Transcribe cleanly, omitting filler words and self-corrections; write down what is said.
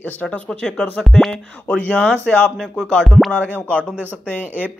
Status को check कर सकते हैं और यहाँ से आपने कोई कार्टून बना रखे हैं वो कार्टून देख सकते हैं। ऐप।